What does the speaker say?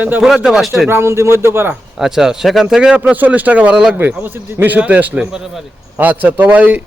পুরাদ্দা bus stand. Brahmandi Madhyapara. আচ্ছা, সেখান থেকে আপনার 40 টাকা ভাড়া লাগবে মিশুতে আসলে। আচ্ছা, তো ভাই।